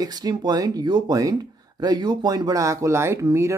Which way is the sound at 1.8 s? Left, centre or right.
Right.